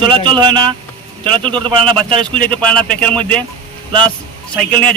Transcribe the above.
চলাচল হয় না, চলাচল করতে পারে না, বাচ্চারা স্কুল যেতে পারে না প্যাকের মধ্যে, প্লাস সাইকেল নিয়ে।